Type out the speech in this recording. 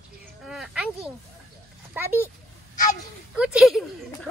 Anjing, babi, anjing, kucing.